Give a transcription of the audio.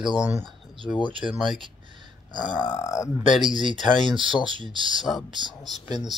Along as we watch her make Betty's Italian sausage subs. I'll spin the